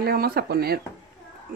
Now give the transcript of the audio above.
Le vamos a poner.